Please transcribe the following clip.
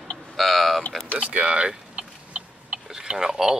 And this guy is kind of all